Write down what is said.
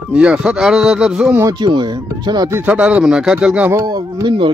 ཡ་སད་ཨ་ར་ད་སོ་མོ་ཅི་འོང་ཨེ། ཁྱོད་ན་དེ་སད་ཨ་ར་མ་ན་ཁ་ཅལ་གང་ཕ་མིན་ནོ།